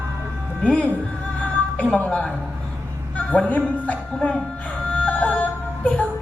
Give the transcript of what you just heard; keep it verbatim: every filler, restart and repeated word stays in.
ดี ไอ้มังลาย วันนี้มึงเสร็จกูแน่ เดี๋ยว